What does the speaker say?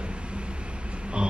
啊。